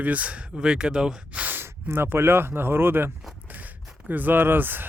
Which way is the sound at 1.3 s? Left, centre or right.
Right.